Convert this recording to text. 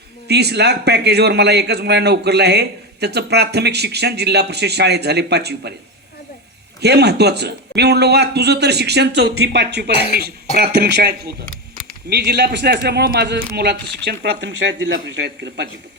30 लाख पॅकेजवर मला एकच मुला नोकरीला आहे. त्याचं प्राथमिक शिक्षण जिल्हा परिषद शाळेत झाले पाचवीपर्यंत. हे महत्वाचं. मी म्हणलो, वा, तुझं तर शिक्षण चौथी पाचवीपर्यंत मी प्राथमिक शाळेत होतं. मी जिल्हा परिषद असल्यामुळं माझं मुलाचं शिक्षण प्राथमिक शाळेत, जिल्हा परिषद शाळेत केलं पाचवीपर्यंत.